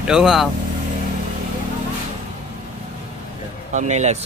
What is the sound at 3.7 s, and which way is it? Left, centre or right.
Speech, right.